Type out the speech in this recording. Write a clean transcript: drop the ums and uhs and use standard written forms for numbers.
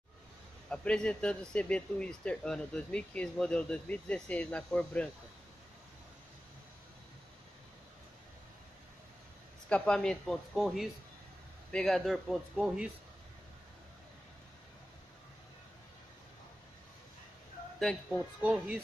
Apresentando o CB Twister ano 2015, modelo 2016, na cor branca. Escapamento pontos com risco, pegador pontos com risco, tanque pontos com risco.